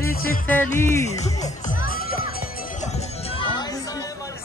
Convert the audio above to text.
C'est feliz.